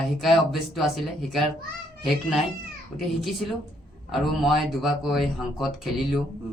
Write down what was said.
শিকাই অভ্যাসটো আছিলে, শিকাৰ শেষ নাই, গতিকে শিকিছিলোঁ। আৰু মই দুবাৰকৈ সাংসদ খেলিলোঁ।